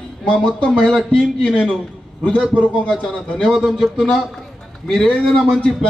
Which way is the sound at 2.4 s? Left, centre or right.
Right.